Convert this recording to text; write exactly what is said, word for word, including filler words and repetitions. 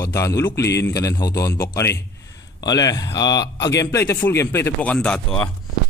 Dan uluk li in kan en ho don bok ani. Ale a gameplay te, full gameplay te pawh kan dah tawh a.